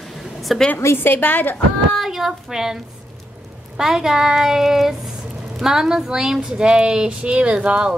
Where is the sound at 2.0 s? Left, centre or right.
Centre.